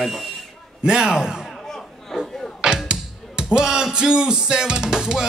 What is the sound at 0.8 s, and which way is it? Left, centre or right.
Speech, centre.